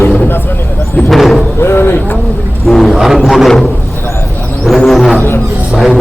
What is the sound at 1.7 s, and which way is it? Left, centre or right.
Speech, left.